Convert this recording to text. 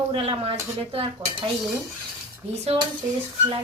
মৌরালা মাছ হলে তো আর কথাই নেই, ভীষণ টেস্ট লাগে।